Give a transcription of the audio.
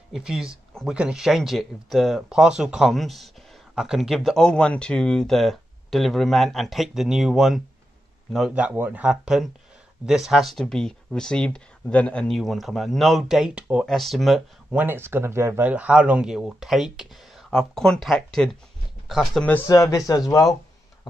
If you, we can exchange it. If the parcel comes, I can give the old one to the delivery man and take the new one. No, that won't happen. This has to be received, then a new one come out. No date or estimate when it's going to be available, how long it will take. I've contacted customer service as well.